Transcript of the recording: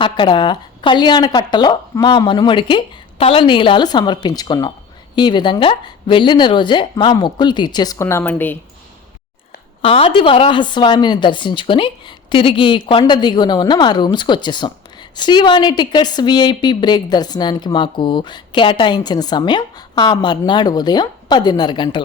అక్కడ కళ్యాణ కట్టలో మా మనుమడికి తలనీలాలు సమర్పించుకున్నాం. ఈ విధంగా వెళ్ళిన రోజే మా మొక్కులు తీర్చేసుకున్నామండి. ఆది వరాహస్వామిని దర్శించుకుని తిరిగి కొండ దిగువన ఉన్న మా రూమ్స్కి వచ్చేసాం. శ్రీవాణి tickets VIP break దర్శనానికి మాకు కేటాయించిన సమయం ఆ మర్నాడు ఉదయం 10:30 గంటలు.